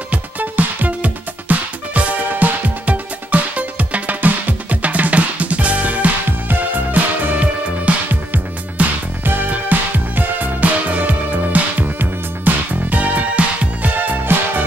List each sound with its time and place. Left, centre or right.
0.1 s music: right
13.9 s music: right